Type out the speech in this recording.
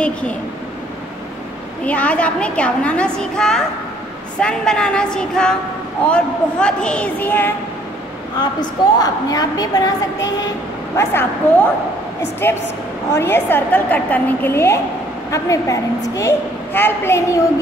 देखिए, ये आज आपने क्या बनाना सीखा? सन बनाना सीखा और बहुत ही इजी है। आप इसको अपने आप भी बना सकते हैं। बस आपको स्ट्रिप्स और ये सर्कल कट करने के लिए अपने पेरेंट्स की हेल्प लेनी होगी।